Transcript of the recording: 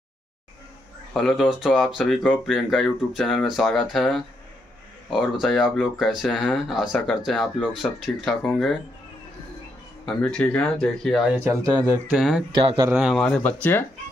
Hello दोस्तों, आप सभी को प्रियंका यूट्यूब चैनल में स्वागत है। और बताइए आप लोग कैसे हैं? आशा करते हैं आप लोग सब ठीक ठाक होंगे। हम भी ठीक हैं। देखिए आइए चलते हैं, देखते हैं क्या कर रहे हैं हमारे बच्चे।